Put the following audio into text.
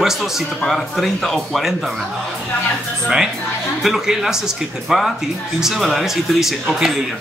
Si te pagara 30 o 40 rand. Right? Pero lo que él hace es que te paga a ti $15 y te dice: "Ok, Lilian,